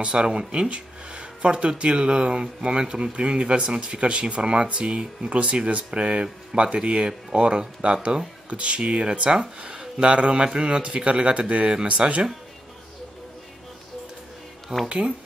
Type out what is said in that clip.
Măsoară 1 inch. Foarte util în momentul când primim diverse notificări și informații, inclusiv despre baterie, oră, dată, cât și rețea, dar mai primim notificări legate de mesaje. Ok.